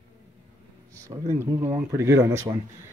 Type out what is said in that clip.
So everything's moving along pretty good on this one.